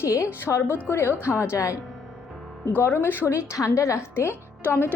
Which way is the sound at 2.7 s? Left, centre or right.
Left.